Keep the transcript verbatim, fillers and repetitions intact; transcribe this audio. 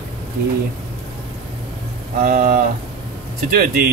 D. Uh, to do a D,